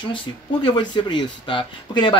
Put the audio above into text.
Um 5. Por que eu vou dizer por isso, tá? Porque ele é